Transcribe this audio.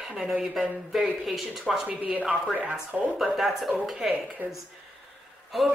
And I know you've been very patient to watch me be an awkward asshole, but that's okay, because oh